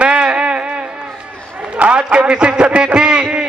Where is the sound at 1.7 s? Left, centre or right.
Right.